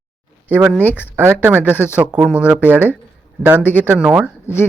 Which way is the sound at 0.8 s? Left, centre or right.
Right.